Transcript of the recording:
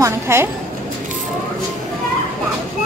One, okay?